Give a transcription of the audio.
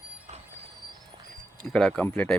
ఇక్కడ కంప్లీట్.